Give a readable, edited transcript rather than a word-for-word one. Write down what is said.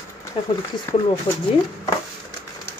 هاخد الكيس كله وافضيه.